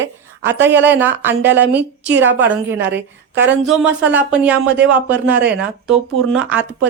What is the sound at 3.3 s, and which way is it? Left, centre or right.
Speech, right.